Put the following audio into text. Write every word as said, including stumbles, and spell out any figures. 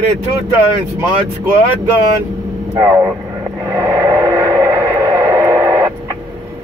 Two times, Mod Squad gone. Out.